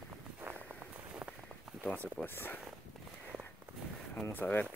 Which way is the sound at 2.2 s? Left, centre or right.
Left.